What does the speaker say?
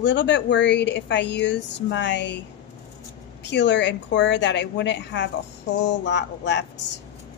A little bit worried if I used my peeler and core that I wouldn't have a whole lot left.